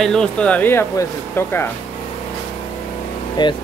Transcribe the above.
Hay luz todavía, pues toca.